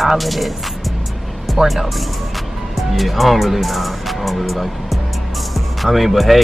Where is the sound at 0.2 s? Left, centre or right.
Centre.